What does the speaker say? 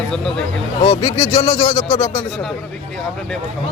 ও, বিক্রির জন্য যোগাযোগ করবে আপনাদের সাথে। আমরা নেবো।